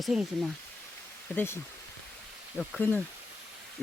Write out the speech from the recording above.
고생이지만 그 대신 요 그늘.